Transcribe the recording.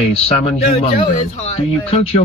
Salmon No, Joe is hot. Do you coat your